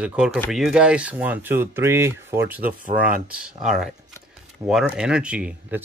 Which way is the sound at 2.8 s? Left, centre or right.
Right.